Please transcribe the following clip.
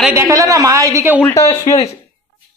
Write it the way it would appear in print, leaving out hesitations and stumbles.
আরে দেখালে না মা এইদিকে উল্টা শুয়ে রয়েছে।